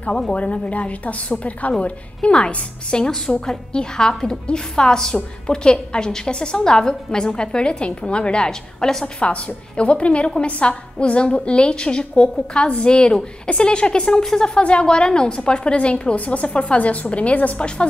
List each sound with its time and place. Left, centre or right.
0.3 s a woman's voice: left
9.2 s a woman's voice: left
14.6 s a woman's voice: left